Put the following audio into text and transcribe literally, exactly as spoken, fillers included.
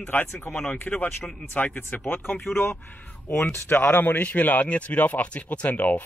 dreizehn Komma neun Kilowattstunden zeigt jetzt der Bordcomputer und der Adam und ich, wir laden jetzt wieder auf achtzig Prozent auf.